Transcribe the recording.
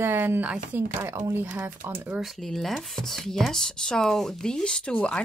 Then I think I only have Unearthly left. Yes, so these two, I